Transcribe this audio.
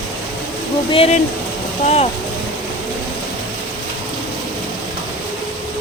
Guberin pa.